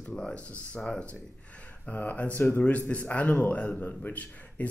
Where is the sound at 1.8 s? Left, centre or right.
Left.